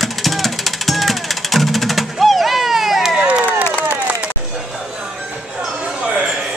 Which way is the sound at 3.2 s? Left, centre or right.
Right.